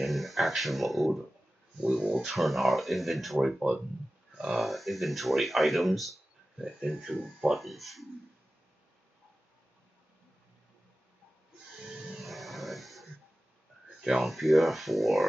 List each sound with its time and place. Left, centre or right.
0.0 s speech: centre
1.9 s speech: centre
6.6 s speech: centre
12.2 s a sound: centre
14.0 s speech: centre